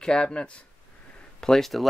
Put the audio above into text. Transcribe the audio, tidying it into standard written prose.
Cabinets, placed a